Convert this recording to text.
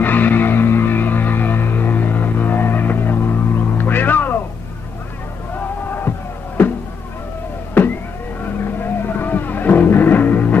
¡Cuidado!